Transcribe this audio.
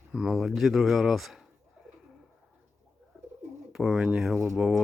Молоді другий раз повинні голубово.